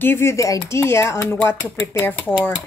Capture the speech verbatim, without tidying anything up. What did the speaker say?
Give you the idea on what to prepare for.